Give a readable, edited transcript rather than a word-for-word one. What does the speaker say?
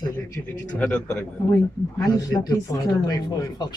هذا الطريق. Oui, معليش la piste.